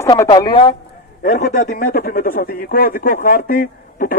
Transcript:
Στα μεταλλεία έρχονται αντιμέτωποι με το στρατηγικό οδικό χάρτη που